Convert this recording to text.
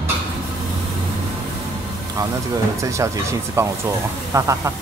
好，那这个曾小姐亲自帮我做，哈哈哈。